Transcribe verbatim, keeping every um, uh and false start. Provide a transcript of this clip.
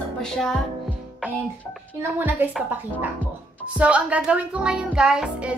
Pa siya. And yun lang muna guys, papakita ko. So, ang gagawin ko ngayon guys is